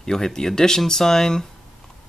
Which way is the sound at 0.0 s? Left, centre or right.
Centre.